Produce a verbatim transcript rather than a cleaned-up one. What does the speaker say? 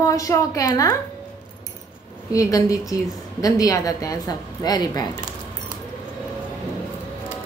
बहुत शौक है ना ये गंदी चीज़, गंदी आदत है सब, वेरी बैड।